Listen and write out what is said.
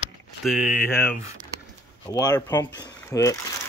They have a water pump that